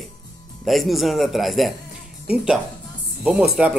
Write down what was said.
10 mil anos atrás, né? Então, vou mostrar para